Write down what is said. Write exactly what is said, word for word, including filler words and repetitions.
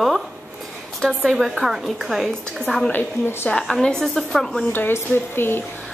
It does say we're currently closed because I haven't opened this yet. And this is the front windows with the